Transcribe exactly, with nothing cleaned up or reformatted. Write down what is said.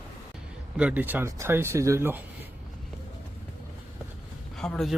ગાડી ચાર્જ થાય છે, જોઈ લો. આપણે જે.